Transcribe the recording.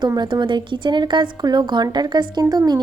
তোমরা তোমাদের কিচেনের কাজগুলো ঘন্টার কাজ কিন্তু মিনিট।